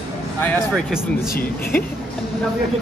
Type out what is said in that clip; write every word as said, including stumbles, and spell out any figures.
I asked for a kiss on the cheek.